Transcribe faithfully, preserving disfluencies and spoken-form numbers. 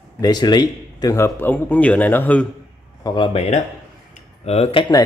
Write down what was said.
Để xử lý trường hợp ống nhựa này nó hư hoặc là bể đó, ở cách này.